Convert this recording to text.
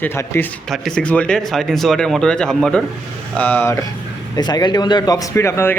36 ভোল্টের 350 ওয়াটের মোটর আছে, হাফ মোটর। আর এই সাইকেলটি বন্ধুরা টপ স্পিড আপনাদের।